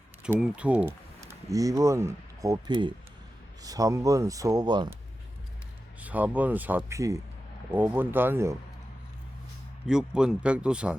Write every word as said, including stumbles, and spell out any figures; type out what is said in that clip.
중투, 이 번 호피, 삼 번 소반, 사 번 사피, 오 번 단엽, 육 번 백두산.